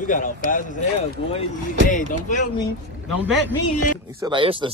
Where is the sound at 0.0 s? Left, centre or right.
Left.